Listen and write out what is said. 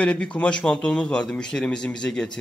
Böyle bir kumaş pantolonumuz vardı müşterimizin bize getirdiği.